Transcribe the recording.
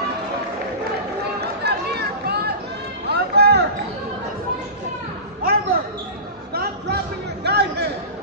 Arbor! Arbor! Stop dropping your guide hand.